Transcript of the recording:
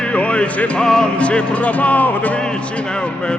Ой, чи пан, чи пропав, двічі не вмирав.